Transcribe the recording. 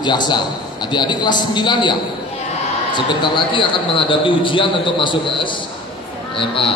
Jaksa. Adik-adik kelas 9 ya? Sebentar lagi akan menghadapi ujian untuk masuk ke SMA.